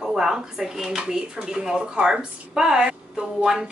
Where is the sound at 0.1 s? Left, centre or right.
Centre.